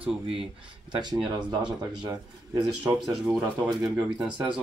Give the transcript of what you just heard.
I tak się nieraz zdarza, także jest jeszcze opcja, żeby uratować gołębiowi ten sezon.